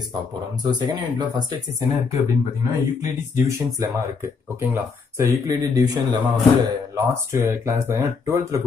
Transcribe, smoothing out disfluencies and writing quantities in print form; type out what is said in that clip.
பார்க்க போகிறோம். So second யூனிட்ல ஃபர்ஸ்ட் எக்ஸசைஸ் என்ன இருக்கு அப்படின்னு பார்த்தீங்கன்னா Euclides divisions lemma இருக்கு. ஓகேங்களா? So Euclides division lemma வந்து லாஸ்ட் கிளாஸ் பார்த்தீங்கன்னா 12th.